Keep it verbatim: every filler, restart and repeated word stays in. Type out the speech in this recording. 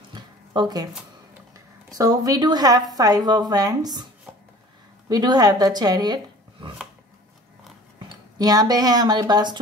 Okay, so we do have Five of Wands, we do have the Chariot. यहाँ पे है हमारे पास।